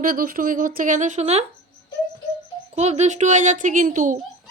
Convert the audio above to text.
উঠে দুষ্টুমি করছে কেন সোনা? খুব দুষ্টু হয়ে যাচ্ছে কিন্তু।